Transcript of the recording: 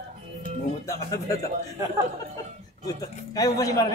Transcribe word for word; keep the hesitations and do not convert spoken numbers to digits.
Mumutla ka na, brad. Puta. Kaya mo ba si Marvin?